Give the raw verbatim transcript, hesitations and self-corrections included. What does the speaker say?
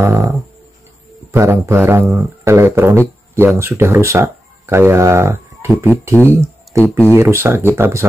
Barang-barang elektronik yang sudah rusak kayak D V D, T V rusak, kita bisa.